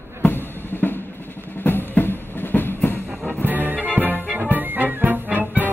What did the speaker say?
(no speech)